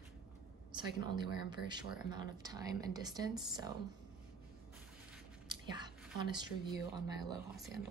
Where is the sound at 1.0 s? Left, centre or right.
Centre.